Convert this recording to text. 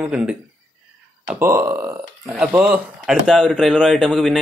നമുക്കുണ്ട്. അപ്പോൾ അടുത്ത ഒരു ട്രെയിലറുമായിട്ട് നമുക്ക് പിന്നെ.